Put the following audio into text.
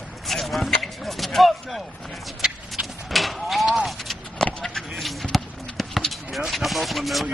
Fuck no! Yep, I both went middle.